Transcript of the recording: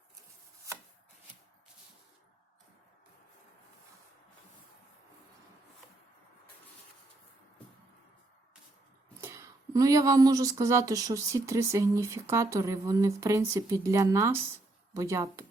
Ну, я вам можу сказати, що всі три сигніфікатори, вони, в принципі, для нас, бо я